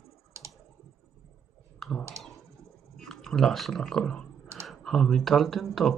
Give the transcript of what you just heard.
Nu. Lasă-l acolo. Hamit Altintop.